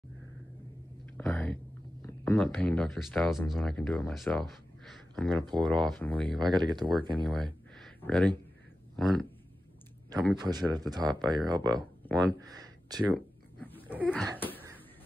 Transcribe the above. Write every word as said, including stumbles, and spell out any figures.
All right. I'm not paying doctors thousands when I can do it myself. I'm gonna pull it off and leave. I gotta get to work anyway. Ready? One. Help me push it at the top by your elbow. One, two.